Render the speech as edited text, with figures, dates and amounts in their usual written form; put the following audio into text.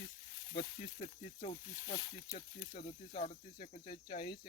32, 33, 34, 35, 36, 37, 38, 39, 40.